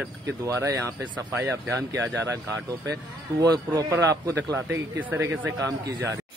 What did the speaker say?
के द्वारा यहाँ पे सफाई अभियान किया जा रहा है घाटों पे, तो वो प्रॉपर आपको दिखलाते हैं कि किस तरीके से काम की जा रही है।